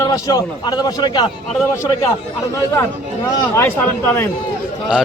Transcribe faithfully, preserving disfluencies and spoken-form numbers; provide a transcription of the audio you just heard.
পাঁচশো, আট হাজার পাঁচশো টাকা, আট হাজার পাঁচশো টাকা, আট হাজার। আয় সারেন টানেন।